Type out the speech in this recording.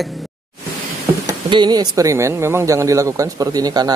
Oke, ini eksperimen, memang jangan dilakukan seperti ini karena